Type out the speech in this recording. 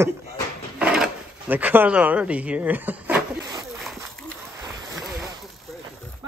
The car's already here.